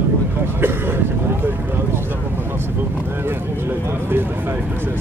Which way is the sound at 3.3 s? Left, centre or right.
Right.